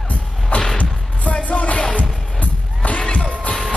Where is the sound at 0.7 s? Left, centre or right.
Left.